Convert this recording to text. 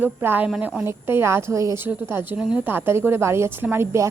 প্রায় মানে অনেকটাই রাত হয়ে গেছিলো, তো তার জন্য কিন্তু তাড়াতাড়ি করে বাড়ি যাচ্ছিলাম। আর ব্যাগ।